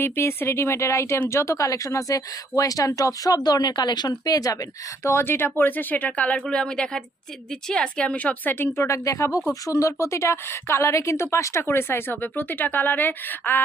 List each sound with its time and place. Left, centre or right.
0.0 s a woman's voice: left
5.0 s speech: left
8.5 s a woman's voice: left
9.0 s a woman's voice: left
11.6 s speech: left